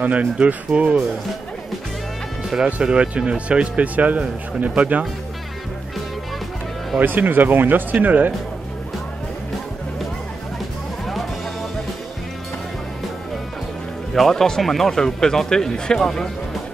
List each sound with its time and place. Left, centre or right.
0.0 s speech: right
2.5 s speech: centre
7.0 s speech: right
14.1 s speech: centre